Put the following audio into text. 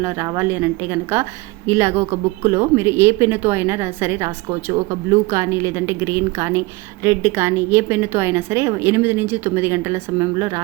రావాలి అని అంటే కనుక ఇలాగ ఒక బుక్లో మీరు ఏ పెన్నుతో అయినా సరే రాసుకోవచ్చు. ఒక బ్లూ కానీ లేదంటే గ్రీన్ కానీ రెడ్ కానీ ఏ పెన్నుతో అయినా సరే 8 నుంచి 9 గంటల సమయంలో.